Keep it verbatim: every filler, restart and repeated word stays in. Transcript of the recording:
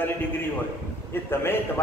Degree હોય, એ તમે તમારા.